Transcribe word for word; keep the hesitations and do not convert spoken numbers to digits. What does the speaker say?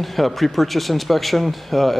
Uh, pre-purchase inspection uh,